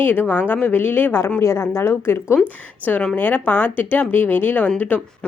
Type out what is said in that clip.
எதுவும் வாங்காமல் வெளியிலே வர முடியாது, அந்த அளவுக்கு இருக்கும். ஸோ ரொம்ப நேரம் பார்த்துட்டு அப்படியே வெளியில் வந்துட்டோம்.